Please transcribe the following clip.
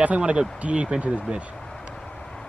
Definitely want to go deep into this bitch.